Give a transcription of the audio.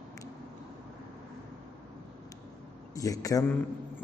یەکەم.